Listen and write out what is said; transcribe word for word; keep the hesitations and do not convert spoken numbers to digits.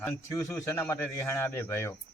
થયું શું, શેના માટે રિહાણા આ બે ભાઈઓ?